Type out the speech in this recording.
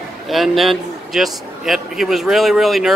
And then he was really, really nervous.